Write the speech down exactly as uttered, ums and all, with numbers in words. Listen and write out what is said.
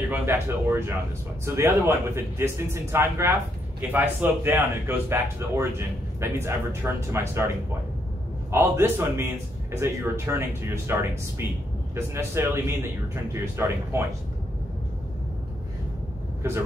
You're going back to the origin on this one. So the other one with the distance and time graph, if I slope down and it goes back to the origin, that means I've returned to my starting point. All this one means is that you're returning to your starting speed. Doesn't necessarily mean that you return to your starting point. Because the